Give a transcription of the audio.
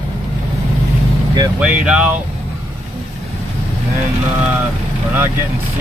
Get weighed out, and we're not getting